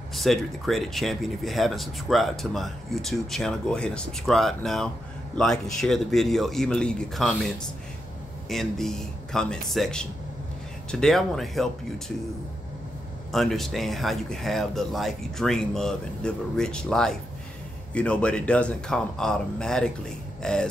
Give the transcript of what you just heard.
Sedrick the Credit Champion. If you haven't subscribed to my YouTube channel, go ahead and subscribe now. Like and share the video. Even leave your comments in the comment section. Today, I want to help you to understand how you can have the life you dream of and live a rich life, you know, but it doesn't come automatically.